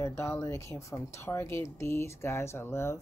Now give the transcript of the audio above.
They're $1. They came from Target. These guys I love.